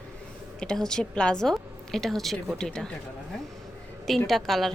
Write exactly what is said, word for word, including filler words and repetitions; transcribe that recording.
এটা হচ্ছে প্লাজো, এটা হচ্ছে কোটিটা। তিনটা কালার।